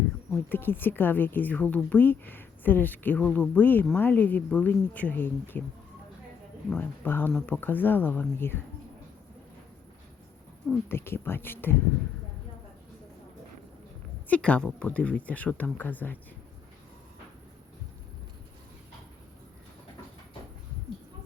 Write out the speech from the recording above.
Ой, такі цікаві якісь голуби, сережки голуби, емалеві були нічогенькі. Ой, погано показала вам їх. Ось такі, бачите. Цікаво подивитися, що там казати.